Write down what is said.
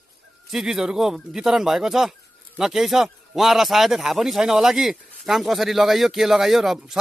चिजबिजहरूको वितरण भएको छ न केही छ। उहाँहरूलाई सायदै थाहा पनि छैन होला कि काम कसरी लगाइयो, के लगाइयो र।